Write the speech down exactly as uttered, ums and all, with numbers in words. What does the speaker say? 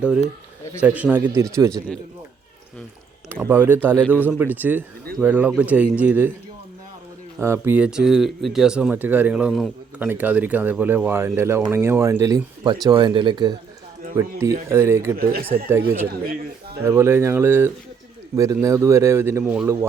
ഒരു സെക്ഷനാക്കി തിരിച്ചു വെച്ചിട്ടുണ്ട്. അപ്പോൾ അവർ തലേ ദിവസം പിടിച്ച് വെള്ളമൊക്കെ ചേഞ്ച് ചെയ്ത് പി എച്ച് വ്യത്യാസമോ മറ്റു കാര്യങ്ങളൊന്നും കാണിക്കാതിരിക്കുക. അതേപോലെ വാഴന്റെ ഇല, ഉണങ്ങിയ വാഴന്റെ ഇലയും പച്ച വാഴന്റെ ഇലയൊക്കെ വെട്ടി അതിലേക്കിട്ട് സെറ്റാക്കി വെച്ചിട്ടുണ്ട്. അതേപോലെ ഞങ്ങൾ വരുന്നത് വരെ ഇതിന്റെ മുകളിൽ.